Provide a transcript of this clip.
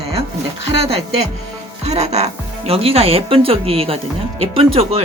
근데 카라 달 때 카라가 여기가 예쁜 쪽이거든요. 예쁜 쪽을.